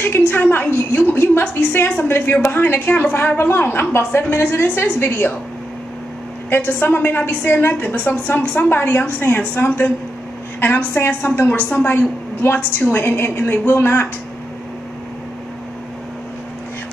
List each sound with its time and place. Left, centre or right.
0.3 s a woman's voice: left
6.5 s a woman's voice: left
12.4 s a woman's voice: left